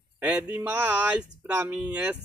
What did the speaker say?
É demais pra mim.